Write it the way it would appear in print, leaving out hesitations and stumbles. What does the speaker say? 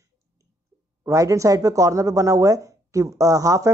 Right hand side पे corner पे बना हुआ है कि हाफ।